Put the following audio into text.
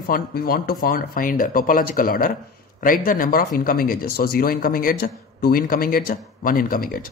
We want to find topological order. Write the number of incoming edges. So 0 incoming edge, 2 incoming edge, 1 incoming edge.